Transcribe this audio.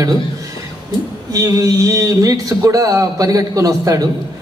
ఈ మీట్స్ కూడా పని కట్టుకొని వస్తాడు.